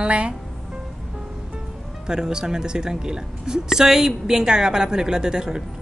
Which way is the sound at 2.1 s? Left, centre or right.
Centre.